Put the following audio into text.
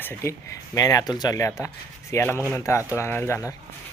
साठी मी आणि अतुल चालले आता सियाला, मग नंतर अतुल आणायला जाणार.